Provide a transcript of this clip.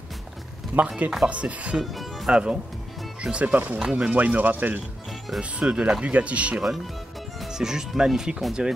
Marqué par ses feux avant. Je ne sais pas pour vous, mais moi il me rappelle ceux de la Bugatti Chiron. C'est juste magnifique, on dirait.